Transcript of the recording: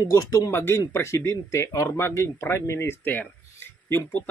Gustong maging presidente or maging prime minister, yung puta.